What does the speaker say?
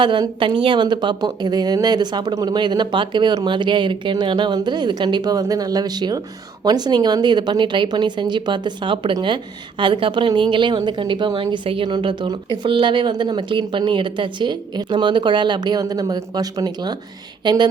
அது வந்து தனியாக வந்து பார்ப்போம், இது என்ன, இது சாப்பிட முடியுமா, இது என்ன பார்க்கவே ஒரு மாதிரியாக இருக்குன்னு. ஆனால் வந்து இது கண்டிப்பாக வந்து நல்ல விஷயம். ஒன்ஸ் நீங்கள் வந்து இது பண்ணி ட்ரை பண்ணி செஞ்சு பார்த்து சாப்பிடுங்க. அதுக்கப்புறம் நீங்களே வந்து கண்டிப்பாக வாங்கி செய்யணுன்ற தோணும். இது ஃபுல்லாகவே வந்து நம்ம க்ளீன் பண்ணி எடுத்தாச்சு. நம்ம வந்து குழாயில் அப்படியே வந்து நம்ம வாஷ் பண்ணிக்கலாம். எந்த